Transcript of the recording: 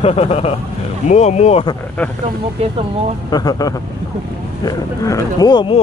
More, more. Some more, get some more. More, more.